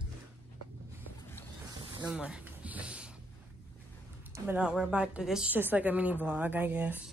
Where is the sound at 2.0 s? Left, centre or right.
Centre.